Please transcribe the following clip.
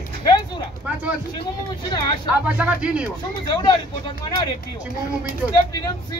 Penzura. Matsotsi. Chimumu chine hasha. Apa chakadhiniwa. Shungu dzeuda ripota mwana arepiwa. Chimumu ichocho. Step ine mutsindo.